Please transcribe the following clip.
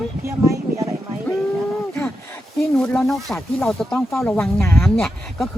เพลี้ยไหมมีอะไรไหมอะไรอย่างเงี้ยค่ะ ค่ะพี่นุชแล้วนอกจากที่เราจะต้องเฝ้าระวังน้ำเนี่ยก็คือ